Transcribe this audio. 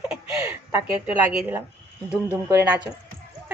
তাকে একটু লাগিয়ে দিলাম, ধুম ধুম করে নাচো।